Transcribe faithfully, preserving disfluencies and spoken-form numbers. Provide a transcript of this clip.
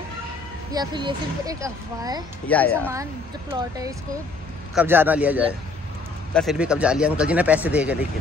या फिर ये सिर्फ एक अफवाह है कि या या सामान जो प्लॉट है इसको कब्जा ना लिया जाए, पर फिर भी कब्जा लिया अंकल जी ने पैसे दे के। लेकिन।